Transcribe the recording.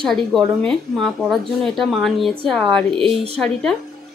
শাড়ি গরমে মা পরার জন্য এটা মা নিয়েছে। আর এই শাড়িটা